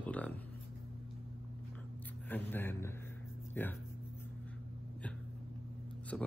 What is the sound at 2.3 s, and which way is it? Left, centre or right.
Speech, centre.